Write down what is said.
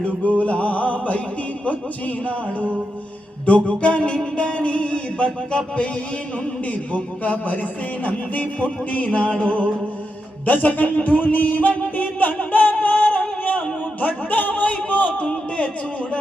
అడుగులా బయటికొచ్చినాడు. డొక్క నిండని బక్క పెయ్యి నుండి బొక్క బరిసే నంది పుట్టినాడు. దశకంఠుని వంటి దండకారణ్యము దగ్ధమైపోతుంటే చూడ.